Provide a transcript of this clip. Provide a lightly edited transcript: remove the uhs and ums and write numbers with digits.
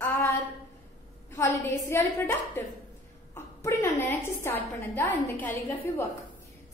Our holidays really productive? அப்படி நான் நினைச்சு ஸ்டார்ட் பண்ணதான் இந்த கேலிகிராஃபி ஒர்க்.